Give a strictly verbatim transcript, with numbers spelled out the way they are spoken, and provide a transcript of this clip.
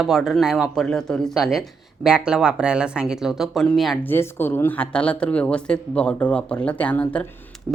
Border नाही वापरलं तरी चालेल, बॅकला वापरायला सांगितलं होतं, पण मी ॲडजस्ट करून हाताला तर व्यवस्थित बॉर्डर वापरलं. त्यानंतर.